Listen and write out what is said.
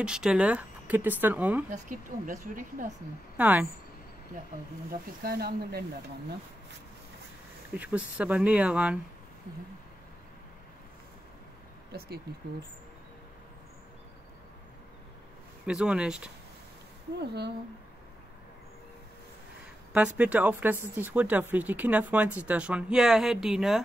Hinstelle, kippt es dann um? Das kippt um, das würde ich lassen. Nein. Ja, also man darf jetzt keine am Geländer dran, ne? Ich muss es aber näher ran. Mhm. Das geht nicht gut. Wieso nicht? Nur so. Pass bitte auf, dass es nicht runterfliegt. Die Kinder freuen sich da schon. Hier, Handy, ne?